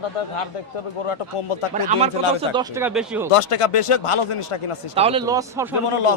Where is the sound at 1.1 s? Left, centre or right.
Left.